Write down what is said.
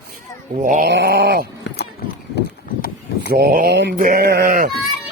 Wow! Zombi!